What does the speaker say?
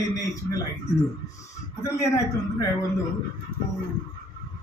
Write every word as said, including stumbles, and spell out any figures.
ಇಸ್ವಿನಲ್ಲಿ ಆಗಿದ್ದು. ಅದರಲ್ಲಿ ಏನಾಯಿತು ಅಂದರೆ ಒಂದು.